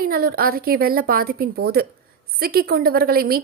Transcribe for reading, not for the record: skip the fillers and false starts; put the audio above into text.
நல்லூர் அருகே வெள்ள பாதிப்பின் போது சிக்கிக் கொண்டவர்களை.